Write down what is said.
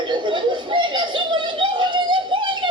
За мою ногу.